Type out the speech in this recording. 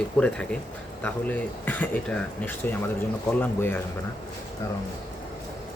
করে থাকে তাহলে এটা নিশ্চয়ই আমাদের জন্য কল্যাণ বয়ে আনবে না। কারণ।